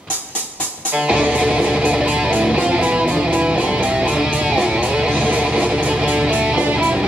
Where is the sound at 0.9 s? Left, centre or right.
Right.